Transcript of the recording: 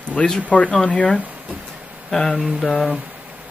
Laser part on here, and.